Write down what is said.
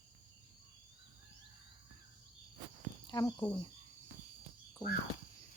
ถ้ำคูณ คูณ